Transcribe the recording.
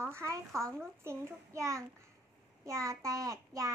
ให้ของทุกสิ่งทุกอย่าง อย่าแตกอย่า